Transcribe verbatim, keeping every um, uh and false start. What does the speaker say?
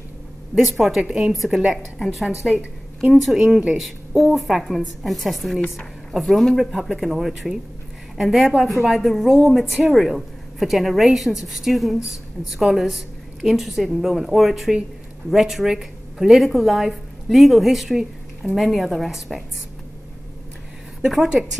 This project aims to collect and translate into English all fragments and testimonies of Roman Republican oratory, and thereby provide the raw material for generations of students and scholars interested in Roman oratory, rhetoric, political life, legal history, and many other aspects. The project